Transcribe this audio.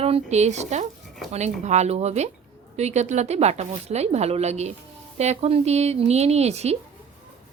কারণ টেস্টটা অনেক ভালো হবে। দই কাতলাতে বাটা মশলাই ভালো লাগে। তো এখন দিয়ে নিয়ে নিয়েছি।